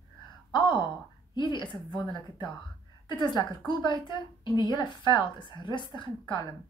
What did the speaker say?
Ah, hierdie is 'n wonderlike dag. Dit is lekker koel buite en die hele veld is rustig en kalm.